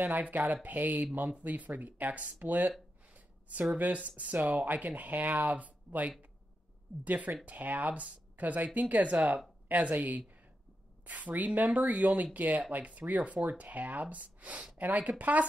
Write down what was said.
I've got to pay monthly for the XSplit service, so I can have like different tabs, because I think as a free member you only get like 3 or 4 tabs, and I could